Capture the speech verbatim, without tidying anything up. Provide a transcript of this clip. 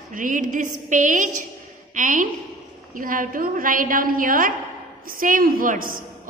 Read this page and you have to write down here same words.